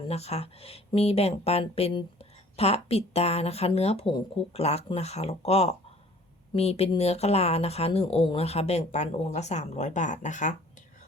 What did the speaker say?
นะคะ มีแบ่งปันเป็นพระปิดตานะคะ เนื้อผงคุกลักนะคะ แล้วก็ มีเป็นเนื้อกะลานะคะ1องค์นะคะ แบ่งปันองค์ละ300 บาทนะคะ